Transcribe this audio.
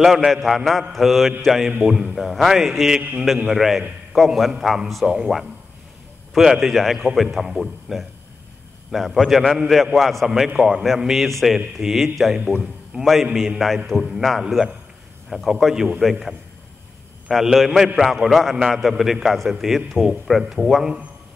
แล้วในฐานะเธอใจบุญให้อีกหนึ่งแรงก็เหมือนทำ2 วัน เพื่อที่จะให้เขาไปทำบุญนะ เพราะฉะนั้นเรียกว่าสมัยก่อนเนี่ยมีเศรษฐีใจบุญไม่มีนายทุนหน้าเลือด เขาก็อยู่ด้วยกัน เลยไม่ปรากฏว่าอนาถบิณฑิกเศรษฐีถูกประท้วง